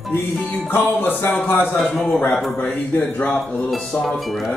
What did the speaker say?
You call him a SoundCloud slash mumble rapper, but he's gonna drop a little song for us.